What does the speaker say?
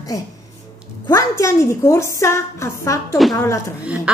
Quanti anni di corsa ha fatto Paola Trani?